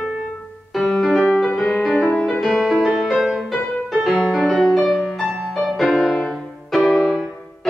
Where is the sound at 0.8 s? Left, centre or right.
Centre.